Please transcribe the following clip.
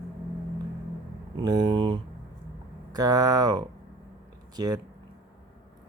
1 9 7